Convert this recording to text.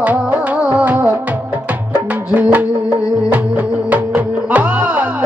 जी।